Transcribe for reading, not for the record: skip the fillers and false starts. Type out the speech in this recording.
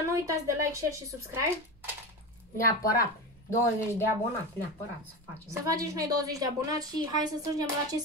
Nu uitați de like, share și subscribe. Neapărat. 20 de abonați, neapărat să facem. Să facem și noi 20 de abonați și hai să strângem la acest.